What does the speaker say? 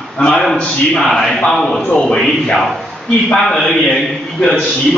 那么用起码来帮我做微调。一般而言，一个起